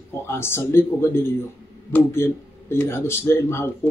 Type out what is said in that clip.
Oo aan saldhig uga dhigayo buuggeen la yidhaahdo "Sidee ilmahaaga kuu."